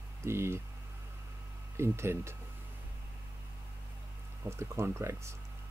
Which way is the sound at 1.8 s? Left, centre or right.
Right.